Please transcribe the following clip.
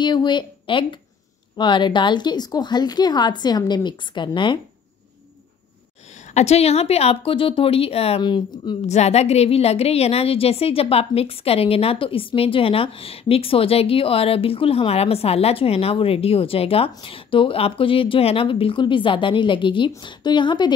किए हुए एग और डाल के इसको हल्के हाथ से हमने मिक्स करना है। अच्छा, यहाँ पे आपको जो थोड़ी ज़्यादा ग्रेवी लग रही है ना, जो जैसे ही जब आप मिक्स करेंगे ना तो इसमें जो है ना मिक्स हो जाएगी और बिल्कुल हमारा मसाला जो है ना वो रेडी हो जाएगा। तो आपको जो है ना वो बिल्कुल भी ज़्यादा नहीं लगेगी। तो यहाँ पे।